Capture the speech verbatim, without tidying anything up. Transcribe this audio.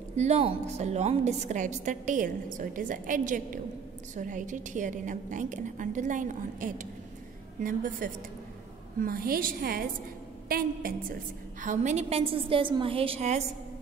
Long. So long describes the tail. So it is an adjective. So write it here in a blank and underline on it. Number fifth. Mahesh has ten pencils. How many pencils does Mahesh has?